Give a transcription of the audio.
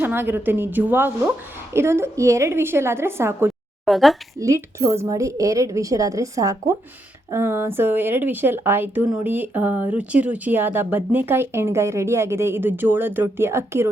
ಚೆನ್ನಾಗಿರುತ್ತೆ ನಿಜವಾಗ್ಲೂ. ಇದೊಂದು 2 ವಿಷಲ್ ಆದರೆ ಸಾಕು. ಇವಾಗ ಲಿಡ್ ಕ್ಲೋಸ್ ಮಾಡಿ 2 ವಿಷಲ್ ಆದರೆ ಸಾಕು. ಸೊ 2 ವಿಷಲ್ ಆಯಿತು ನೋಡಿ. ರುಚಿ ರುಚಿಯಾದ ಬದನೆಕಾಯಿ ಎಣ್ಗಾಯಿ ರೆಡಿಯಾಗಿದೆ. ಇದು ಜೋಳದ ರೊಟ್ಟಿ, ಅಕ್ಕಿ ರೊಟ್ಟಿ.